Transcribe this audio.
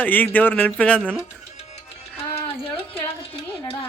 ಈಗ ದೇವ್ರ ನೆನಪಿಗ ನಾನು. ಹೇಳೋದು ಕೇಳಾಕತ್ತೀನಿ ನಡ.